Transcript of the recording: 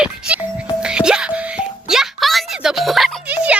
야! 야! 허은지 너 뭐하는 짓이야?